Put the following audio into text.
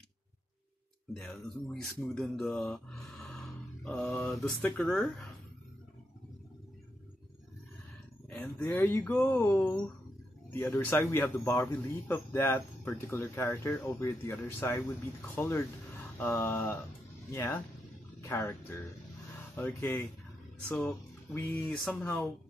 There, we smoothen the sticker. And there you go. The other side, we have the bas relief of that particular character. Over at the other side would be the colored, character. Okay, so we somehow